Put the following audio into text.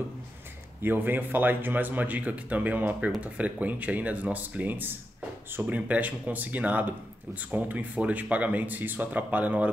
E eu venho falar de mais uma dica que também é uma pergunta frequente aí, né, dos nossos clientes, sobre o empréstimo consignado, o desconto em folha de pagamento, se isso atrapalha na hora.